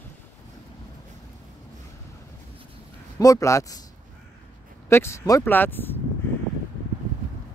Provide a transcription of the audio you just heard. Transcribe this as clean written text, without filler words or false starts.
Mooi plaats. Pix, mooi plaats.